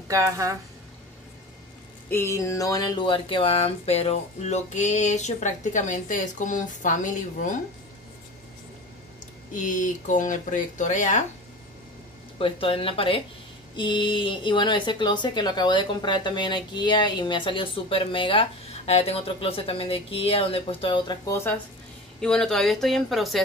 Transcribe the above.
Caja y no en el lugar que van, pero lo que he hecho prácticamente es como un family room y con el proyector allá puesto en la pared. Y bueno, ese closet que lo acabo de comprar también en IKEA y me ha salido súper mega. Allá tengo otro closet también de IKEA donde he puesto otras cosas. Y bueno, todavía estoy en proceso.